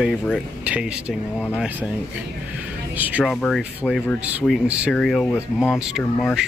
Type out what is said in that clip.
Favorite tasting one, I think. Strawberry flavored sweetened cereal with monster.